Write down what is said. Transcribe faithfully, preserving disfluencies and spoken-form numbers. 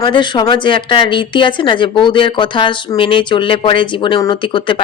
আমাদের সমাজে একটা রীতি আছে না যে বউদের কথা মেনে চললে পরে জীবনে উন্নতি করতে।